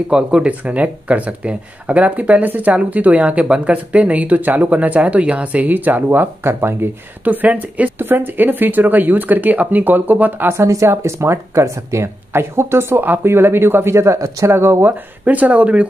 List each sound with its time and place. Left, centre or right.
0.1 s speech: centre
10.5 s speech: right; by 15.8 s centre